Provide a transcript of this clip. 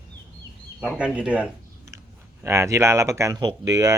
รับประกันกี่เดือน ที่ร้านรับประกัน 6 เดือน